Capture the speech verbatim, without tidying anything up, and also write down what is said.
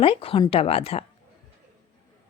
ঘন্টা বাঁধা।